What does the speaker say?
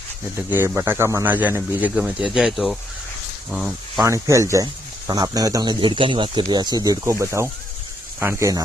એટલે કે બટાકામાં ના જાય અને બીજે ગમે ત્યાં જાય તો પાણી ફેલ જાય. પણ આપણે હવે તમને દેડકાની વાત કરી રહ્યા છીએ. દેડકો બતાવું, કારણ કે.